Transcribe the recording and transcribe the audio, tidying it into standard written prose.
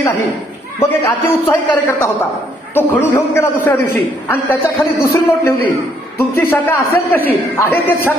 नाही. मग एक अतिउत्साही कार्यकर्ता होता, तो खडू घेऊन गेला दुसऱ्या दिवशी आणि त्याच्या खाली दुसरी नोट लिहिली, तुमची शाखा असेल कशी, आहे तेच शाखा.